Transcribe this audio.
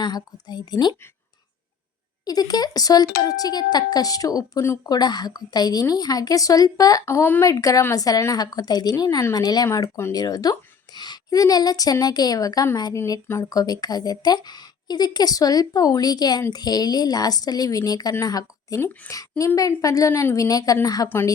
ಹಾಕೋತಾ ಇದ್ದೀನಿ. ಇದಕ್ಕೆ ಸ್ವಲ್ಪ ರುಚಿಗೆ ತಕ್ಕಷ್ಟು ಉಪ್ಪನ್ನು ಕೂಡ ಹಾಕೋತಾ ಇದ್ದೀನಿ. ಹಾಗೆ ಸ್ವಲ್ಪ ಹೋಮ್ ಮೇಡ್ ಗರಂ ಮಸಾಲಾನ ಹಾಕೋತಾ ಇದ್ದೀನಿ, ನಾನು ಮನೇಲೇ ಮಾಡ್ಕೊಂಡಿರೋದು. ಇದನ್ನೆಲ್ಲ ಚೆನ್ನಾಗಿ ಇವಾಗ ಮ್ಯಾರಿನೇಟ್ ಮಾಡ್ಕೋಬೇಕಾಗತ್ತೆ. ಇದಕ್ಕೆ ಸ್ವಲ್ಪ ಹುಳಿಗೆ ಅಂತ ಹೇಳಿ ಲಾಸ್ಟಲ್ಲಿ ವಿನೆಗರ್ನ ಹಾಕೋತೀನಿ. ನಿಂಬೆಹಣ್ಣು ಬದಲು ನಾನು ವಿನೆಗರ್ನ ಹಾಕ್ಕೊಂಡಿದ್ದೀನಿ.